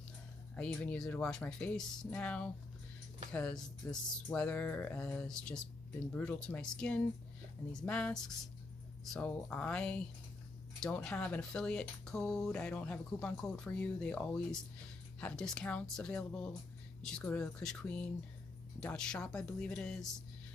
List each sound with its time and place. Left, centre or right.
0.6 s speech: centre